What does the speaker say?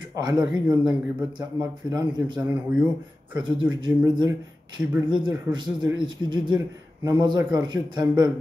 Ahlaki yönden gıybet yapmak filan kimsenin huyu kötüdür, cimridir, kibirlidir, hırsızdır, içkicidir, namaza karşı tembel.